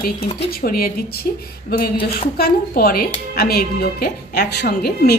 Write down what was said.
কিন্তু ছড়িয়ে দিচ্ছি এবং এগুলো শুকানোর পরে আমি এগুলোকে একসঙ্গে।